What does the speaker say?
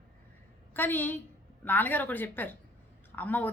కానీ నాన్నగారు ఒకటి చెప్పారు, అమ్మ.